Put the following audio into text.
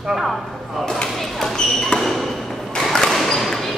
哦。